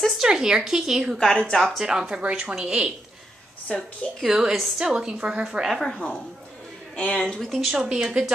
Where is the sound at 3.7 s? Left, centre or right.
Centre.